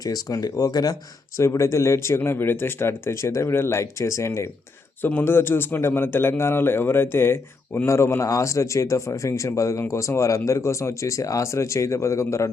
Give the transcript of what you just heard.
చేసుకోండి, ఓకేనా? సో ఇప్పుడైతే లేట్ చేయకుండా వీడియో అయితే స్టార్ట్ చేద్దాం. వీడియో లైక్ చేసేయండి. సో ముందుగా చూసుకుంటే మన తెలంగాణలో ఎవరైతే ఉన్నారో మన ఆసరా చేయూత పెన్షన్ పథకం కోసం వారందరి కోసం వచ్చేసి ఆసరా చేయూత పథకం ద్వారా.